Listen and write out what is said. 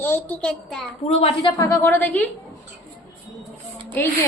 এই টিকিটটা। পুরো বাটিটা ফাঁকা করো দেখি। এই যে।